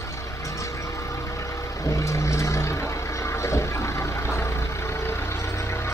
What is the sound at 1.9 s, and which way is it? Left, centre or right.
Vehicle, left.